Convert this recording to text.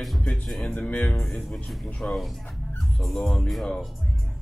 This picture in the mirror is what you control. So lo and behold.